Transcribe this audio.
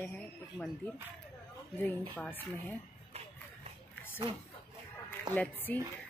है एक मंदिर जो यहीं पास में है। So let's see.